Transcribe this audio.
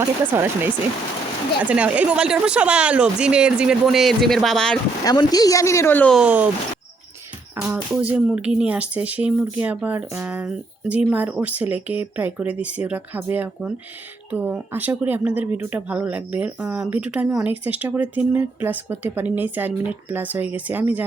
আমাকে একটা ছড়া শুনাইছে। আচ্ছা নাও, এই মোবাইলটার উপর সবার লোভ, জিমের, জিমের বোনের, জিমের বাবার, এমনকি ইয়ামিনেরও লোভ। আর ও যে মুরগি নিয়ে আসছে, সেই মুরগি আবার জিম আর ওর ছেলেকে ফ্রাই করে দিচ্ছি, ওরা খাবে এখন। তো আশা করি আপনাদের ভিডিওটা ভালো লাগবে। ভিডিওটা আমি অনেক চেষ্টা করে 3 মিনিট প্লাস করতে পারিনি, 4 মিনিট প্লাস হয়ে গেছে। আমি।